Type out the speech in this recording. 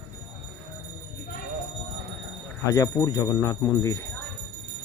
রাজাপুর জগন্নাথ মন্দির।